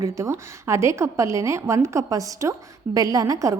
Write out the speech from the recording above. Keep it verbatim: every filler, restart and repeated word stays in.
ಇರ್ತೀವೋ ಅದೇ ಕಪ್ಪಲ್ಲೇ ಒಂದು ಕಪ್ಪಷ್ಟು ಬೆಲ್ಲನ ಕರ್ಗ.